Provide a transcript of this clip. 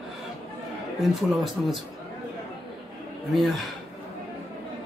Painful अवस्थामा छु। हामी यहाँ।